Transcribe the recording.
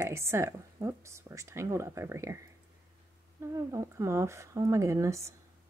Okay, so, whoops, we're tangled up over here. No, don't come off. Oh my goodness.